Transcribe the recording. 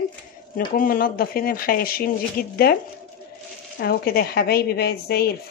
نكون منضفين الخياشيم دي جدا اهو كده يا حبايبي، بقت زي الفل.